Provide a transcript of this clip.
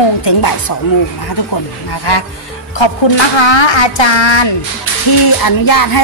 งถึงบ่าย2 โมงนะคะทุกคนนะคะ ขอบคุณนะคะอาจารย์ที่อนุญาตให้